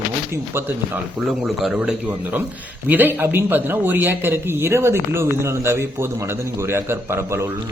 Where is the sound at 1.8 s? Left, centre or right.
Centre.